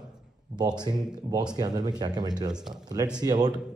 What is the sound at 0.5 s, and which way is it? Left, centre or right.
Speech, centre.